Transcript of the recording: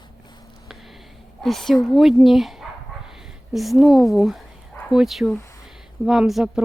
І сьогодні знову хочу вам запропонувати.